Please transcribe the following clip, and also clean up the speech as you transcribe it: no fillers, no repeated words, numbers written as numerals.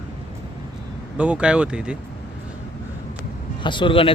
बघू काय होतं इथे. हा सुरगाण्याचा.